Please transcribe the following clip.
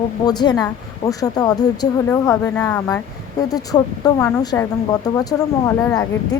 বোঝে না, ওর সাথে অধৈর্য হলেও হবে না আমার, যেহেতু ছোট্ট মানুষ একদম। গত বছরও মহালয়ার আগের দিন।